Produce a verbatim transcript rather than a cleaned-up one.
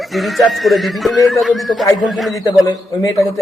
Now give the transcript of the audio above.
তুই রিচার্জ করে দিবি। ওই মেয়েটা যদি তোকে আইফোন কিনে দিতে বলে, ওই মেয়েটাকে তুই।